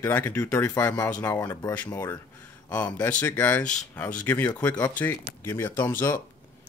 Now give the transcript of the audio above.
That I can do 35 miles an hour on a brush motor. That's it, guys. I was just giving you a quick update. Give me a thumbs up.